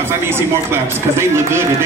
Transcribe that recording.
I need to see more claps because they look good today.